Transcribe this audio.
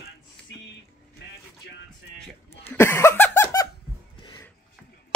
C. Magic Johnson.